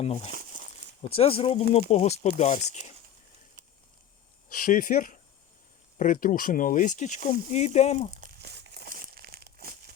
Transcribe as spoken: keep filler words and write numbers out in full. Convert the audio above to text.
Оце зроблено по-господарськи. Шифер притрушено листячком, і йдемо.